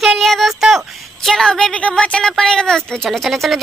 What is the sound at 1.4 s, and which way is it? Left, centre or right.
Speech, left.